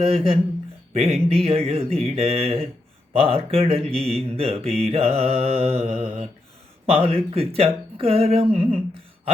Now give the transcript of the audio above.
வேண்டி அழுதிட பார்க்கடல் ஈந்த பிரான் மாலுக்கு சக்கரம்.